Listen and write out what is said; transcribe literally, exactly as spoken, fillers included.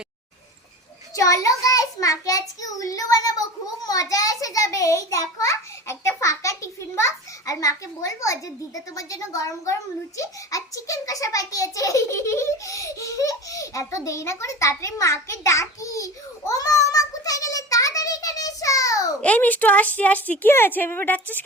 চলো গাইস, মাকে আজকে উল্লু বানাবো, খুব মজা এসে যাবে। এই দেখো একটা ফাঁকা টিফিন বক্স, আর মাকে বলবো যে দিদা তোমার জন্য গরম গরম লুচি আর চিকেন কষা পাঠিয়েছে। এত দেরি না করে তাড়াতাড়ি মাকে ডাকি। ও মা, ও মা, কোথায় গেলে? তাড়াতাড়ি এখানে এসো। এই মিষ্টু, আসছি আসছি, কি হয়েছে? এভাবে ডাকছিস?